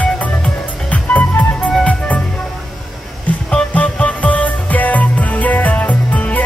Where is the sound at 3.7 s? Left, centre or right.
Left.